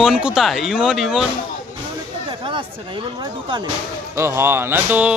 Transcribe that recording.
ইমন কোথায়? ইমন ইমন দেখা যাচ্ছে না, ইমন মনে হয় দোকানে। ও হ্যাঁ, না তো।